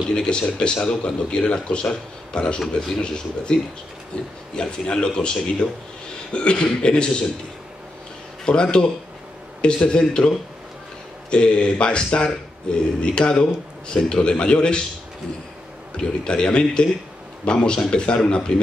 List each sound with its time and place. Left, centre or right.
0.1 s speech: centre
4.6 s speech: left
8.5 s speech: left
16.0 s speech: left